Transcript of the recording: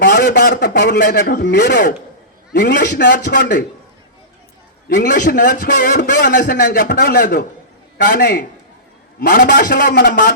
భావి భారత పౌరులైనటువంటి మీరు ఇంగ్లీష్ నేర్చుకోండి. ఇంగ్లీష్ నేర్చుకోకూడదు అనేసి నేను చెప్పడం లేదు, కానీ మన భాషలో మనం.